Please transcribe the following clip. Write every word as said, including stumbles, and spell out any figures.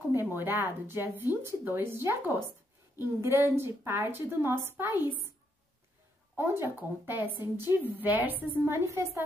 Comemorado dia vinte e dois de agosto, em grande parte do nosso país, onde acontecem diversas manifestações.